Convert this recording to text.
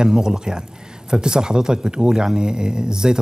مغلق يعني. فبتسأل حضرتك بتقول يعني إزاي.